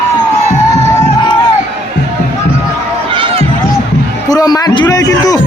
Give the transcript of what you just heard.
পুরো মাঠ জুড়েই কিন্তু।